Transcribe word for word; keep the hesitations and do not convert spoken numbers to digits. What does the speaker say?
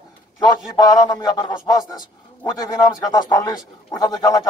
Και όχι οι παράνομοι απεργοσπάστες, ούτε οι δυνάμεις καταστολής που ήρθαν και κάναν.